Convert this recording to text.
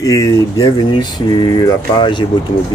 Et bienvenue sur la page Automobile.